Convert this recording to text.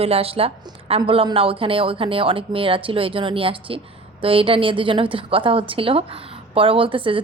চলে আসলা? আমি বললাম না, ওইখানে ওইখানে অনেক মেয়েরা ছিল, এই জন্য নিয়ে আসছি। তো এটা নিয়ে দুজনের ভিতরে কথা হচ্ছিল। পরে বলতেছে যে।